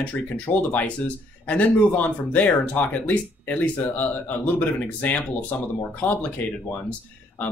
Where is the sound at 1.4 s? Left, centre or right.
Left.